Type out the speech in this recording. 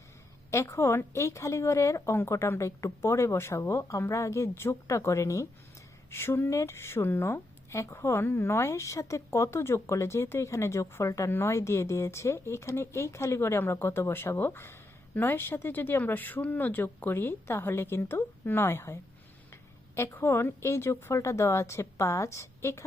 এখন এই খালি ঘরের অঙ্কটা আমরা একটু পরে বসাবো, আমরা আগে যোগটা করে নিই। শূন্যের শূন্য। এখন 9-এর সাথে কত যোগ করলে, যেহেতু এখানে যোগফলটা 9 দিয়ে দিয়েছে, এখানে এই খালি ঘরে আমরা কত বসাবো? 9-এর সাথে যদি আমরা 0 যোগ করি তাহলে কিন্তু 9 হয়। এখন এই যোগফলটা দেওয়া আছে 5। এখানে।